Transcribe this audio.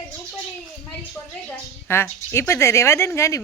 હા, એ બધા રેવા દે ને ગાંડી.